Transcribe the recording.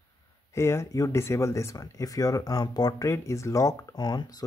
Here you disable this one. If your portrait is locked on, so